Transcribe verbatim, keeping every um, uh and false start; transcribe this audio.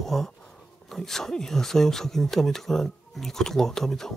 は、野菜を先に食べてから肉とかを食べた方。